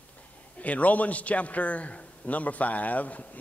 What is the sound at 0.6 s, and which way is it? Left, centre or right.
A man's voice, left.